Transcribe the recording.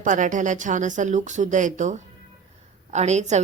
पराठ्याला छान असा लुकसुद्धा येतो आणि चवी.